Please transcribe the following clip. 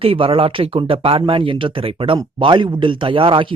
வரலாற்றை கொண்ட பேட்மேன் என்ற திரைப்படம் பாலிவுட்டில் தயாராகி.